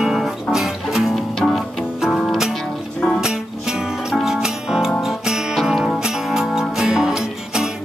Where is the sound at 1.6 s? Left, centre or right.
Centre.